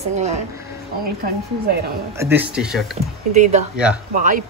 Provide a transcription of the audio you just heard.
அவங்களுக்கு கன்ஃபியூஸ் ஆயிரும். This T-shirt. இது இதா? யா. வாய்.